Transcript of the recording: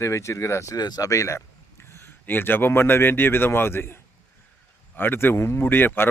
வச்சிருக்கிறார் சபையில். நீங்கள் ஜெபம் பண்ண வேண்டிய விதமாகுது. அடுத்து உம்முடைய.